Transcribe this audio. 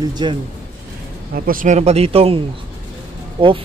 Dyan. Tapos meron pa ditong off.